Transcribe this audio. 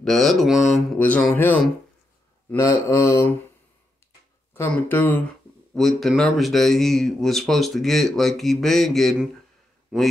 The other one was on him not coming through with the numbers that he was supposed to get, like he been getting when